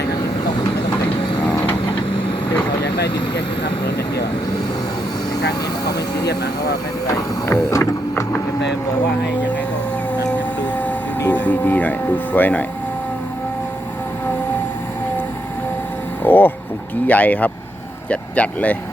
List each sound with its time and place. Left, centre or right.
2.0 s vehicle: left
7.1 s printer: left
11.2 s a sound: left
16.2 s music: left
17.1 s speech: centre